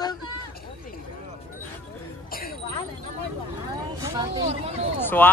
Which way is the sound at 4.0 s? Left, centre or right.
Centre.